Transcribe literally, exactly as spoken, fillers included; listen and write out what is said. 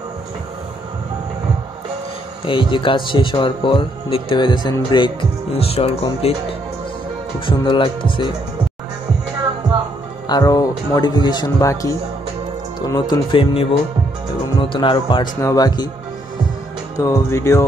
এই যে কাজ শেষ হওয়ার পর দেখতে পেতেছেন break install complete, খুব সুন্দর লাগতেছে। আরও মডিফিকেশন বাকি, তো নতুন ফ্রেম নিব এবং নতুন আরও পার্টস নেওয়া বাকি। তো ভিডিও।